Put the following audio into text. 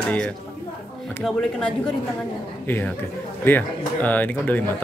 Iya. Nggak boleh kena juga di tangannya. Iya, oke. Lia, ini kan udah 5.